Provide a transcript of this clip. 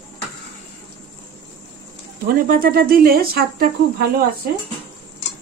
ধনে পাতাটা দিলে স্বাদটা খুব ভালো আসে।